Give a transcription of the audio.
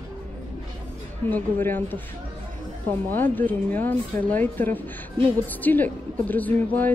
Много вариантов помады, румян, хайлайтеров. Ну вот стиль подразумевает.